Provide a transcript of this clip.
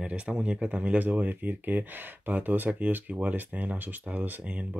Esta muñeca también les debo decir que para todos aquellos que igual estén asustados en